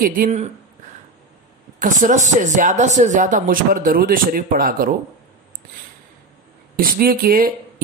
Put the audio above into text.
के दिन कसरत से ज़्यादा से ज़्यादा मुझ पर दरूद शरीफ पढ़ा करो, इसलिए कि।